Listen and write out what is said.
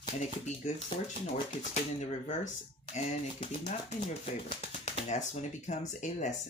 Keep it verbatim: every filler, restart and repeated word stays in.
And it could be good fortune, or it could spin in the reverse, and it could be not in your favor. And that's when it becomes a lesson.